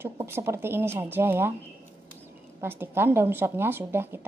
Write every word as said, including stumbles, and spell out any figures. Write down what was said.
Cukup seperti ini saja ya. Pastikan daun sopnya sudah kita